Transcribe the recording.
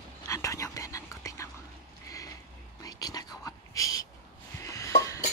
Nandun yung biyanan ko, tingnan mo. May ginagawa.